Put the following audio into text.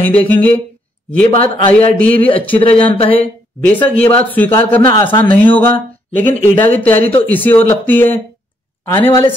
नहीं देखेंगे। ये बात IRDA भी अच्छी तरह जानता है। बेशक ये बात स्वीकार करना आसान नहीं होगा, लेकिन इरडा की तैयारी तो इसी ओर लगती है। आने वाले।